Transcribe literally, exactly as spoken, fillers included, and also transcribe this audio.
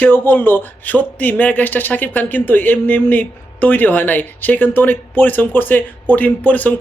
সেও বলল, সত্যি মেগাস্টার শাকিব খান কিন্তু এমনি এমনি তৈরি হয় নাই, সে কিন্তু অনেক পরিশ্রম করছে, কঠিন পরিশ্রম।